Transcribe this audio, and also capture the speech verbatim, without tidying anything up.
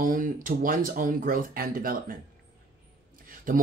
Own, to one's own growth and development. The